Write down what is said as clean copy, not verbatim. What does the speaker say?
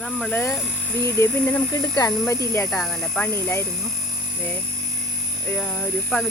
നമ്മൾ വീഡിയോ പിന്നെ നമുക്ക് എടുക്കാനും പറ്റിയില്ല കേട്ടാ, നല്ല പണിയിലായിരുന്നു. ഒരു പകുതി.